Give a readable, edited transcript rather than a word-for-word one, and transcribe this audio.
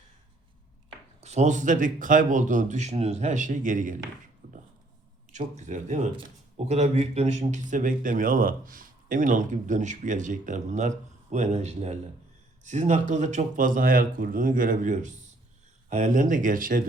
Sonsuza dek kaybolduğunu düşündüğünüz her şey geri geliyor burada. Çok güzel değil mi? O kadar büyük dönüşüm kimse beklemiyor ama emin olun ki dönüşüp gelecekler bunlar bu enerjilerle. Sizin hakkınızda çok fazla hayal kurduğunu görebiliyoruz. Hayallerini de gerçeğe